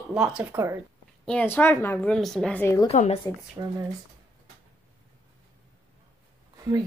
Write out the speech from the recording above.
Lots of cards. And sorry if my room's messy. Look how messy this room is. Oh my